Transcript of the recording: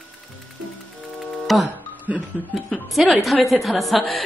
セロリ食べてたらさ、